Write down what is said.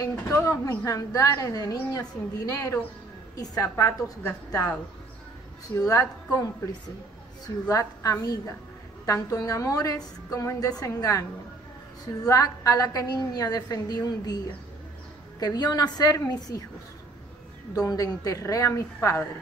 En todos mis andares de niña sin dinero y zapatos gastados, ciudad cómplice, ciudad amiga, tanto en amores como en desengaño, ciudad a la que niña defendí un día, que vio nacer mis hijos, donde enterré a mis padres.